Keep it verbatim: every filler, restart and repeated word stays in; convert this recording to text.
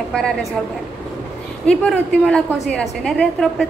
Para resolver. Y por último, las consideraciones retrospectivas.